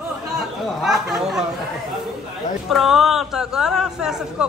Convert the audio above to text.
Pronto, agora a festa ficou.